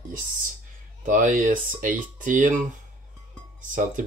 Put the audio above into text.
Yes. Die is 18 cm.